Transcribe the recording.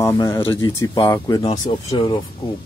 Máme řadící páku, jedná se o převodovku.